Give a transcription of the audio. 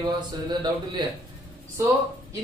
So இதுல doubt இல்லையா? So.